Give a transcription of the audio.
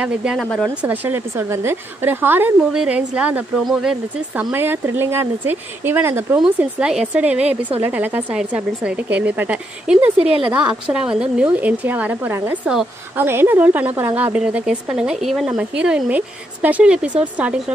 Vidya number 1 special episode வந்து ஒரு horror movie ரேஞ்சில் அந்த ப்ரோமோவே இருந்துச்சு. செம்மையாக த்ரில்லிங்காக இருந்துச்சு. ஈவன் அந்த ப்ரோமோ சீன்ஸில் எஸ்டர்டேவே எபிசோடில் டெலிகாஸ்ட் ஆயிடுச்சு அப்படின்னு சொல்லிட்டு கேள்விப்பட்டேன். இந்த சீரியலில் தான் அக்ஷரா வந்து நியூ என்ட்ரியாக வர போகிறாங்க. ஸோ அவங்க என்ன ரோல் பண்ண போகிறாங்க அப்படின்றத கெஸ் பண்ணுங்கள். ஈவன் நம்ம ஹீரோயின்மே special episode starting from